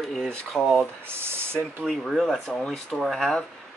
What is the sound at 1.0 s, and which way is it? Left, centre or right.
Speech, right.